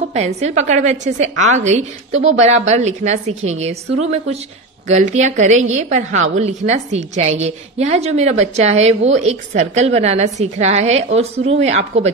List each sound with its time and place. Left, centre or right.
0.1 s a woman's voice: right